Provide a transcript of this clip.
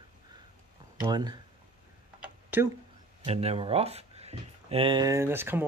1, 2, and then we're off. And let's come